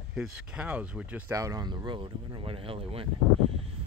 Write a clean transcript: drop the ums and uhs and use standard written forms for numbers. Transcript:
His cows were just out on the road. I wonder where the hell they went.